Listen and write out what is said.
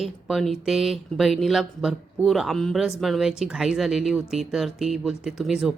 पण इथे बहिणीला भरपूर आमरस बनवायची घाई झालेली होती, तर ती बोलते तुम्ही झोप.